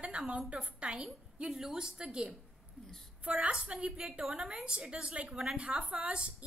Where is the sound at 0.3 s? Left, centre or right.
Right.